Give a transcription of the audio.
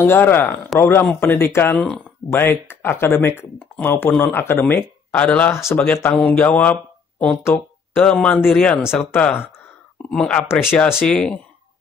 Penyelenggara program pendidikan baik akademik maupun non-akademik adalah sebagai tanggung jawab untuk kemandirian serta mengapresiasi.